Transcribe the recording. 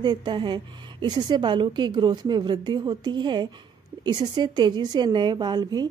देता है। इससे बालों की ग्रोथ में वृद्धि होती है। इससे तेजी से नए बाल भी।